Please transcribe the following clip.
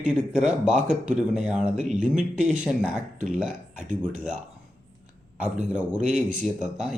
இருக்கிற பாகப்பிரிவினையானது லிமிட்டேஷன் ஆக்டில் அடிபடுதா அப்படிங்கிற ஒரே விஷயத்தை தான்.